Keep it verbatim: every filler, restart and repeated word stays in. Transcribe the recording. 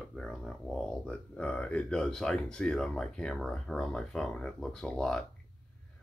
Up there on that wall, but uh, it does, I can see it on my camera or on my phone. It looks a lot.